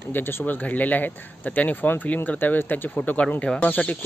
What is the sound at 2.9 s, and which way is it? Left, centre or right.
Speech, left.